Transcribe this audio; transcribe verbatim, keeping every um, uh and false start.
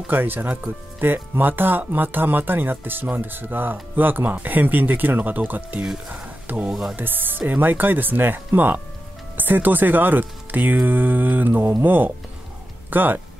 回じゃなくって、またまたまたになってしまうんですが、ワークマン返品できるのかどうかっていう動画です。えー、毎回ですね、まあ、正当性があるっていうのも、が